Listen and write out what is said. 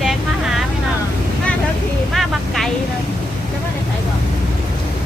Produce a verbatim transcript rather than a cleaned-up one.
ดงมาหาพี่น้องมาทั้งทีมาบักไก่เลยจะมาได้ใส่บอก